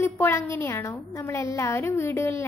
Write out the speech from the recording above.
ഇപ്പോൾ അങ്ങനെയാണോ? നമ്മളെല്ലാവരും വീടുകളിൽ.